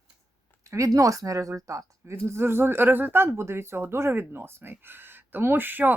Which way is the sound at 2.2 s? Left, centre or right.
Right.